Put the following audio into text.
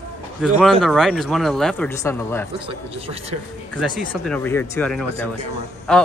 There's one on the right and there's one on the left, or just on the left? Looks like it's just right there. Because I see something over here too. I didn't know what that was. Camera. Oh.